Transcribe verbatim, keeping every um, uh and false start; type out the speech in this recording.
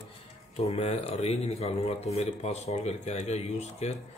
तो मैं रेंज निकालूंगा तो मेरे पास सॉल्व करके आएगा you square.